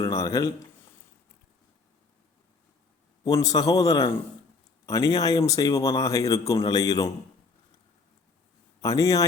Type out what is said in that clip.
கூறினார்கள், உன் சகோதரன் அநியாயம் செய்பவனாக இருக்கும் நிலையிலும் அநியாய